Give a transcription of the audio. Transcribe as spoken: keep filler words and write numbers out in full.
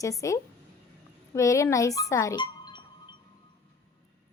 వచ్చేసి very nice sari.